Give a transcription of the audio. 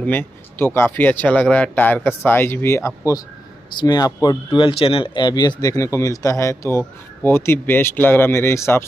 में, तो काफ़ी अच्छा लग रहा है। टायर का साइज भी आपको इसमें आपको dual channel ABS देखने को मिलता है, तो बहुत ही बेस्ट लग रहा है मेरे हिसाब।